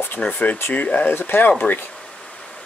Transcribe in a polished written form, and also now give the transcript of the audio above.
Often referred to as a power brick.